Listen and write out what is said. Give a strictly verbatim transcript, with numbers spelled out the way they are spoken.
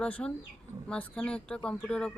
আসন, মাঝখানে একটা কম্পিউটার।